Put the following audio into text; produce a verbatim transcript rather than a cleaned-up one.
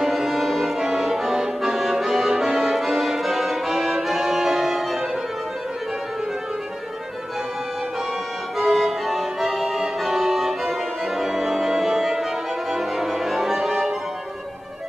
(no speech)